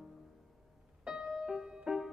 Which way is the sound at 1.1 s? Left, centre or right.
Centre.